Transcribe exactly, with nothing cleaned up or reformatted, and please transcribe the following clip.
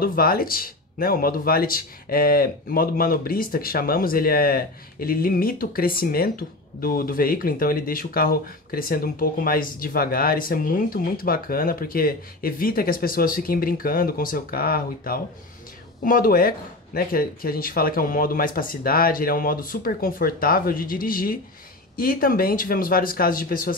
Valet, né? O modo Valet é o modo manobrista que chamamos, ele, é, ele limita o crescimento do, do veículo, então ele deixa o carro crescendo um pouco mais devagar. Isso é muito, muito bacana, porque evita que as pessoas fiquem brincando com seu carro e tal. O modo Eco, né, que, que a gente fala que é um modo mais para cidade, ele é um modo super confortável de dirigir. E também tivemos vários casos de pessoas